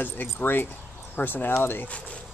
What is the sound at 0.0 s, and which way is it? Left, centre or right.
Speech, left.